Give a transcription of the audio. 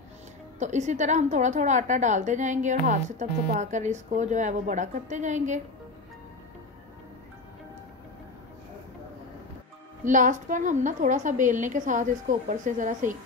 तो इसी तरह हम थोड़ा थोड़ा आटा डालते जाएंगे और हाथ से थपथपा कर इसको जो है वो बड़ा करते जाएंगे। लास्ट पर हम ना थोड़ा सा बेलने के साथ इसको ऊपर से ज़रा सही।